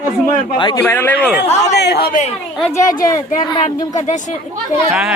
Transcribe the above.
ভাই কি ভাইরাল হইব? হবে হবে। এই যে দেন ভাই, আমি দেশে। হ্যাঁ।